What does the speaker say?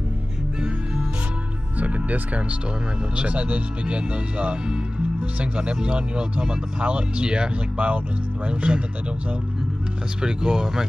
It's like a discount store. I might go check. It looks like they just be getting those things on Amazon. You know what I'm talking about? The pallets. Yeah. Just like buy all the random stuff that they don't sell. That's pretty cool. I might